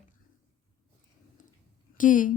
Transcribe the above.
কি?